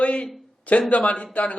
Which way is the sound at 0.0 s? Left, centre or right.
Left.